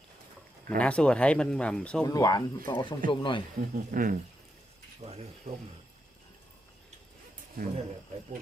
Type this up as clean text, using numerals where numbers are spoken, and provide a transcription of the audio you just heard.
มะนาวสุโขทัยมันแบบส้ม มันหวาน ต้องเอาส้มๆ หน่อย หวานส้ม ไปปุ้น